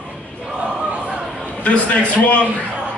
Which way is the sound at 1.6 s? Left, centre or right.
Left.